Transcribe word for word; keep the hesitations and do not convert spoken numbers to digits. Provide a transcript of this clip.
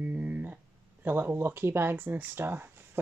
The little lucky bags and stuff.